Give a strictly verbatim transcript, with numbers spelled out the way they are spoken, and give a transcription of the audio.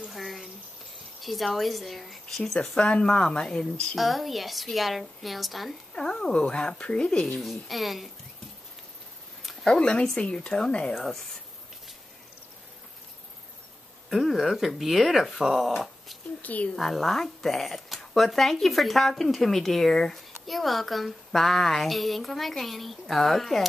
Her, and she's always there. She's a fun mama, isn't she? Oh, yes. We got her nails done. Oh, how pretty. And oh, let me see your toenails. Ooh, those are beautiful. Thank you. I like that. Well, thank you for you. talking to me, dear. You're welcome. Bye. Anything for my granny. Okay. Bye.